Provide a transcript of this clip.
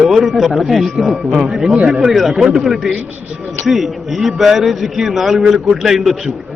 ఎవరు తప్పు చేసినా అకౌంటబిలిటీ. ఈ బ్యారేజీకి 4,000 కోట్లు అయి ఉండొచ్చు.